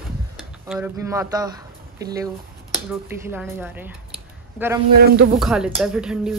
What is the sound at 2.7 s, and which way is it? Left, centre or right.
Speech, centre.